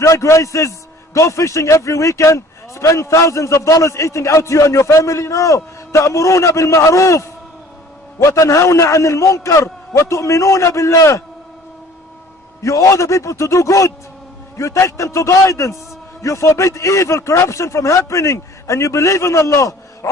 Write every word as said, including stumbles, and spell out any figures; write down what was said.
Drag races, go fishing every weekend, spend thousands of dollars eating out you and your family. No. تأمرون بالمعروف وتنهون عن المنكر وتؤمنون بالله. You order people to do good. You take them to guidance. You forbid evil, corruption from happening, and you believe in Allah.